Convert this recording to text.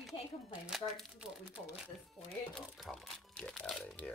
We can't complain regardless of what we pull at this point. Oh, come on. Get out of here.